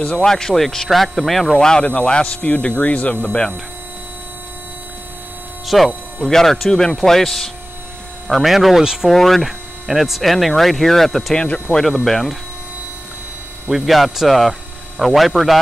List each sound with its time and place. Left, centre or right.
0.0 s speech: centre
0.3 s speech: centre
1.7 s speech: left
5.7 s speech: centre
9.1 s speech: centre
11.3 s speech: centre
11.8 s speech: centre
13.7 s speech: centre